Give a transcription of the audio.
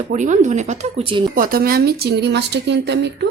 পরিমাণ ধনেপাতা কুচিয়ে নিই। প্রথমে আমি চিংড়ি মাছটা কিন্তু আমি একটু